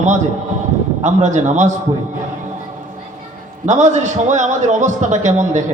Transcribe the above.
সমাজে আমরা যে নামাজ পড়ি, নামাজের সময় আমাদের অবস্থাটা কেমন দেখে।